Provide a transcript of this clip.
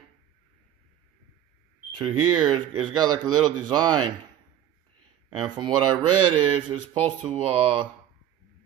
To here, it's got like a little design. And from what I read is it's supposed to